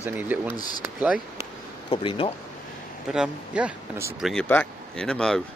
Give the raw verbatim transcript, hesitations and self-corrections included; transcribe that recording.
Any little ones to play? Probably not. But um, yeah, and I shall bring you back in a mo.